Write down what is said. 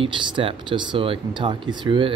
Each step, just so I can talk you through it.